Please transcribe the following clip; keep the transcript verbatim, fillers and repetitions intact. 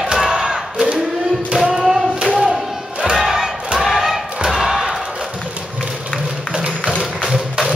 一八线。